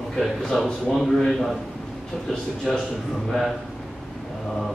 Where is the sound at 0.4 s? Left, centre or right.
Centre.